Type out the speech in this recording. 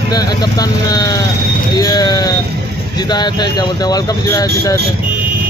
कप्तान ये जिताए थे, क्या बोलते हैं, वर्ल्ड कप जिताए थे।